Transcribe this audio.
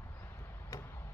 (no speech)